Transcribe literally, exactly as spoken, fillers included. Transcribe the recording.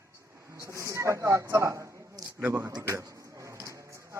सदतीस पॉईंट आठचा. इकडे बघा तिकडं.